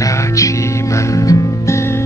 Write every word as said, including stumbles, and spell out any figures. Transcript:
Kráčíme.